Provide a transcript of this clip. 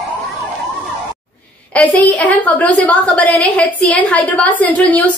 ऐसे ही अहम खबरों से बाखबर रहने HCN Hyderabad central news.